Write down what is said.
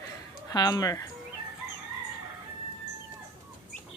Hammer.